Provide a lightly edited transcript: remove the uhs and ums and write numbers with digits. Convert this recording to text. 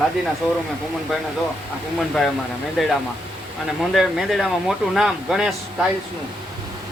ગાદીના શોરૂમે કુમનભાઈને જો, આ કુમનભાઈ અમારા મેંદરડામાં અને મેંદરડામાં મોટું નામ ગણેશ ટાઇલ્સનું.